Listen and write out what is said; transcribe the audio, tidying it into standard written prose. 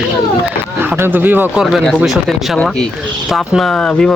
আপনি তো বিবাহ করবেন ভবিষ্যতে ইনশাল্লাহ, তো আপনার বিবাহ।